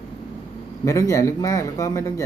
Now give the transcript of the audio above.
ไม่ต้องแหย่ลึกมากแล้วก็ไม่ต้องแหย่